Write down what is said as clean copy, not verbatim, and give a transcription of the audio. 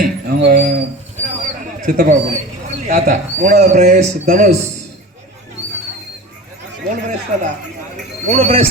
அவங்க சித்தப்பா பொண்ணு தாத்தா. மூணாவது பிரைஸ் தனுஷ். மூணு பிரைஸ் தான்டா, மூணு பிரைஸ்.